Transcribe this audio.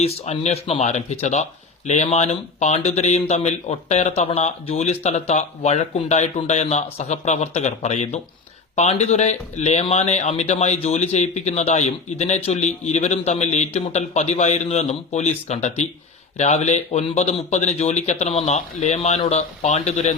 Police അന്വേഷണം ആരംഭിച്ചത്. ലേമാനും പാണ്ഡിതുരയും തമ്മിൽ ഒട്ടേറെ തവണ ജോലിസ്ഥലത്ത് വഴക്കുണ്ടായിട്ടുണ്ട് എന്ന് സഹപ്രവർത്തകർ പറയുന്നു. പാണ്ഡിതുരെ ലേമാനെ അമിതമായി ജോലി ചെയ്യിപ്പിക്കുന്നതായും ഇതിനെ ചൊല്ലി ഇരുവരും തമ്മിൽ ഏറ്റുമുട്ടൽ പതിവായിരുന്നുവെന്നും പോലീസ് കണ്ടെത്തി. രാവിലെ 9:30 ജോലിക്കെത്തണമെന്ന ലേമാനോട് പാണ്ഡിതുരെ.